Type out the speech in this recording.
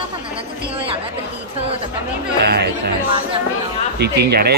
ขนาดนั้นจริงๆเราอยากได้เป็น leather แต่ก็ไม่มี ใช่ใช่ เป็น อย่างเดียว จริงๆ อยากได้